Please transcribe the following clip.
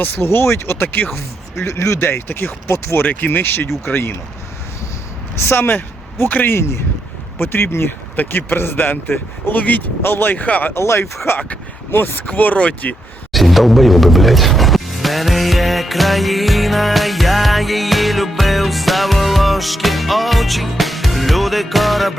Заслуговують отаких людей, таких потвор, які нищать Україну. Саме в Україні потрібні такі президенти. Ловіть лайфхак москвороті. Долбоебы, блядь. В мене є країна, я її любив за волошки очі, люди кораблі.